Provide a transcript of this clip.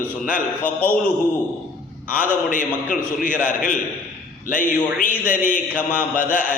சொன்னால், ஃபகௌலுஹு, ஆதமுடைய மக்கள் சொல்கிறார்கள், லை யுஈதனி கமா பத.